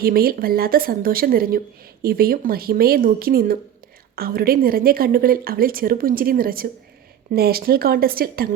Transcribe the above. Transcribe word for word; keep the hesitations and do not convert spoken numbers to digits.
മഹിമയിൽ വല്ലാത്ത സന്തോഷം നിറഞ്ഞു. ഇവയും മഹിമയെ നോക്കി നിന്നു. അവരുടെ നിറഞ്ഞ കണ്ണുകളിൽ അവളിൽ ചെറുപുഞ്ചിരി നിറച്ചു. നാഷണൽ കോൺടെസ്റ്റിൽ തങ്ങൾ.